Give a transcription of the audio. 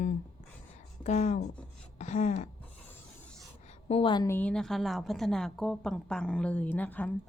195 เมื่อวานนี้นะคะลาวพัฒนาก็ปังๆเลยนะคะ